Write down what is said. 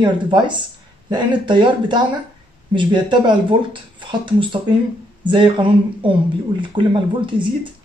Device، لأن التيار بتاعنا مش بيتبع الفولت في خط مستقيم زي قانون اوم بيقول كل ما الفولت يزيد.